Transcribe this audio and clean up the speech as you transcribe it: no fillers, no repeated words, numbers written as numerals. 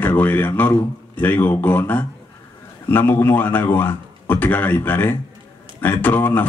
Ĩrĩa noru ya igongona na mugumo wa nagwa ũtigaga ithare na nĩtũrona.